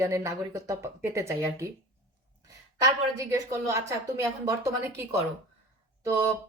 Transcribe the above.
নাগরিকত্ব পেতে চাই আর কি। তারপরে জিজ্ঞেস করলো, আচ্ছা তুমি এখন বর্তমানে কি করো? তো